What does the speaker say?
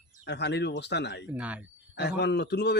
আর পানির ব্যবস্থা নাই। নাই। এখন নতুনভাবে।